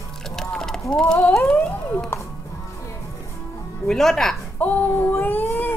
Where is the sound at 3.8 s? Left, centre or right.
Centre.